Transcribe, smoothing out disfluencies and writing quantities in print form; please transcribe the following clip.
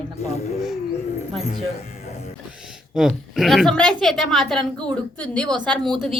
మంచోడు. రసం రైస్ అయితే మాత్రానికి ఉడుకుతుంది. ఒకసారి మూత.